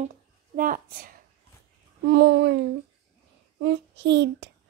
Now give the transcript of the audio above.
That morning he'd.